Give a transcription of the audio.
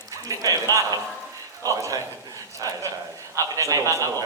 เหนื่อยมาก อ๋อใช่ใช่ใช่ อ่ะเป็นยังไงบ้างครับผม